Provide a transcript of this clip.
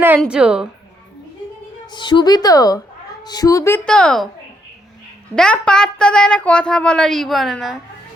আনছো? সুবিত সুবিত দেখ, পাত্তা দেয় না, কথা বলার ই বলে না।